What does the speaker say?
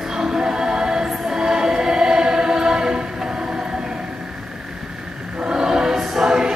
Comrades that e'er I had are sorry.